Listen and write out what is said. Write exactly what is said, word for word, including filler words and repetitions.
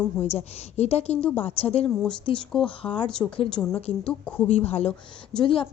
হয়ে যায়। এটা কিন্তু বাচ্চাদের মস্তিষ্ক, হাড়, চোখের জন্য কিন্তু খুবই ভালো। যদি।